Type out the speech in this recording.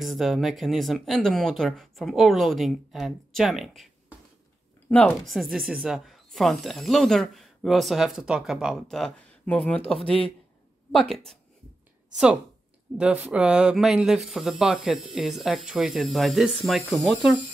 The mechanism and the motor from overloading and jamming. Now, since this is a front end loader, we also have to talk about the movement of the bucket. So the main lift for the bucket is actuated by this micromotor.